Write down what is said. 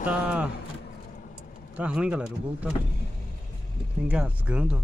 Tá ruim, galera. O Gol tá engasgando.